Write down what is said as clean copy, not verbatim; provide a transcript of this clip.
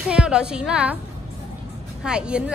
Theo đó chính là Hải Yến.